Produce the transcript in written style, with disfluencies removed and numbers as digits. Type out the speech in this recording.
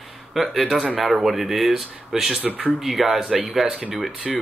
It doesn't matter what it is, but it's just to prove to you guys that you guys can do it too.